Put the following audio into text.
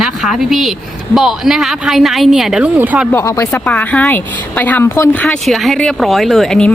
นะคะพี่ๆเบาะนะคะ ภายในเนี่ยเดี๋ยวลุงหมูถอดเบาะออกไปสปาให้ ไปทำพ่นฆ่าเชื้อให้เรียบร้อยเลย อันนี้